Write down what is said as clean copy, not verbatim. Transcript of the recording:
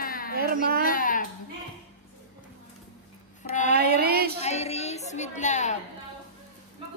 Irma. With love. From Irish. Irish with love.